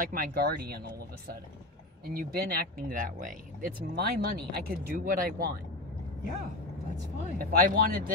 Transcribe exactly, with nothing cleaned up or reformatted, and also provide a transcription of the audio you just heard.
Like my guardian all of a sudden. And you've been acting that way. It's my money. I could do what I want. Yeah, that's fine. If I wanted